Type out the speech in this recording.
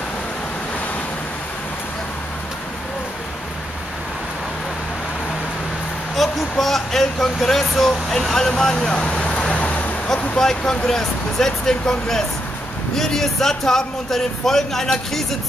Ocupa el Congreso en Alemania. Occupy Congress, besetzt den Kongress. Wir, die es satt haben, unter den Folgen einer Krise